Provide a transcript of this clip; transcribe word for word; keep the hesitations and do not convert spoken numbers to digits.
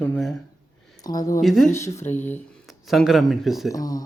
ஒன்று. அது வந்து ஃபிஷ் ஃப்ரை. சங்கரா மீன் ஃபிஷ்ஷு.